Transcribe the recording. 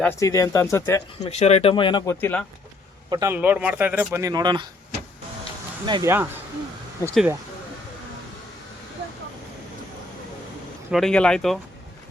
ಜಾಸ್ತಿ ಇದೆ ಅಂತ ಅನ್ಸುತ್ತೆ. ಮಿಕ್ಸರ್ ಐಟಮು ಏನೋ ಗೊತ್ತಿಲ್ಲ, ಒಟ್ನಲ್ಲಿ ಲೋಡ್ ಮಾಡ್ತಾಯಿದ್ರೆ. ಬನ್ನಿ ನೋಡೋಣ. ಇನ್ನೂ ಇದೆಯಾ? ಎಷ್ಟಿದೆ? ಲೋಡಿಂಗ್ ಎಲ್ಲ ಆಯಿತು.